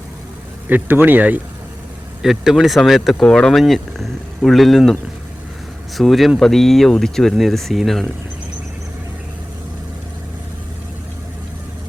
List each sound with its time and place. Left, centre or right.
0.7 s speech: right
2.2 s speech: centre
3.2 s speech: centre
6.0 s speech: centre